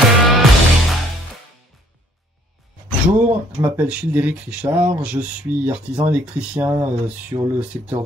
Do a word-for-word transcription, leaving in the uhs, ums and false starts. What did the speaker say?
Bonjour, je m'appelle Childéric Richard, je suis artisan électricien sur le secteur